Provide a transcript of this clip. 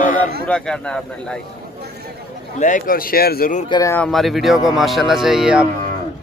2000 पूरा करना है आपने। लाइक और शेयर ज़रूर करें हमारी वीडियो को। माशाल्लाह से ये आप।